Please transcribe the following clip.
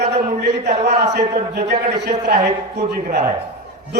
जर मुडलेली तलवार असेल तर ज्याच्याकडे शस्त्र आहे तो जिंकणार आहे.